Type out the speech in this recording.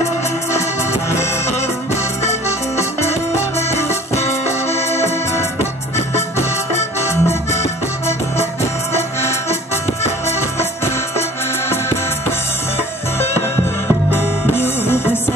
(no speech)